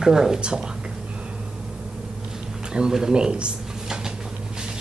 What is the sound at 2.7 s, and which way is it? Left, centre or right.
Speech, centre.